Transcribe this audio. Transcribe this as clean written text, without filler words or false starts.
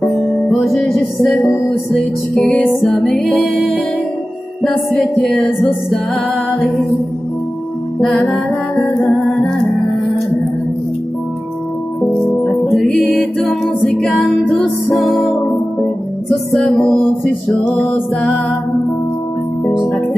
Bože, že se husličky sami na světě zostály. La la la la la la la. A který to muzikantu snu, co se mu přišlo zdát. A